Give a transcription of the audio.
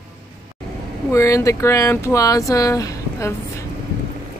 We're in the Grand Plaza of